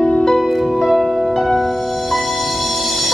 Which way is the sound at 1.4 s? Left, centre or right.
Centre.